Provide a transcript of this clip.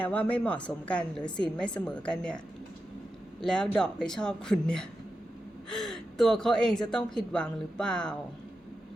ว่าไม่เหมาะสมกันหรือศีลไม่เสมอกันเนี่ย แล้วเดาะไปชอบคุณเนี่ย ตัวเขาเองจะต้องผิดหวังหรือเปล่า?